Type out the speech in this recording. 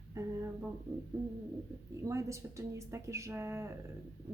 Bo moje doświadczenie jest takie, że